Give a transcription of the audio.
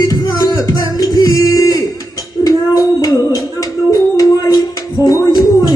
ท่านเต็มที่ เราหมื่นอำนวยขอช่วย